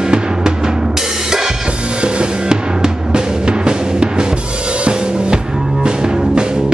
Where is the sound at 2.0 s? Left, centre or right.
Right.